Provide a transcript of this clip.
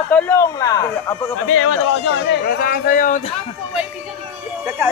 Tolonglah. Apa perasaan saya untuk Cakap.